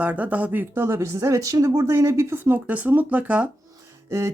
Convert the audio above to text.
Daha büyük de alabilirsiniz. Evet, şimdi burada yine bir püf noktası, mutlaka.